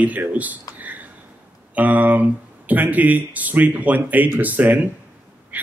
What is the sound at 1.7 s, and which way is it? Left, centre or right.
Speech, right.